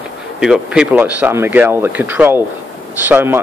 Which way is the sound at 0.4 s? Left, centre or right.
Centre.